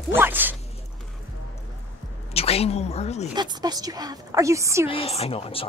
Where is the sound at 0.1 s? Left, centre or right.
Centre.